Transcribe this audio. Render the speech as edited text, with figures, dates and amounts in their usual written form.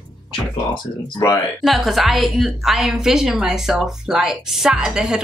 Check glasses and stuff. Right. No, because I envision myself like sat at the head